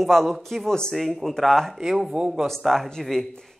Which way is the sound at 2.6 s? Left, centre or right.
Centre.